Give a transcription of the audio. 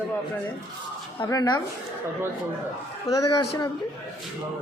আপনাদের আপনার নাম? কোথা থেকে আসছেন আপনি?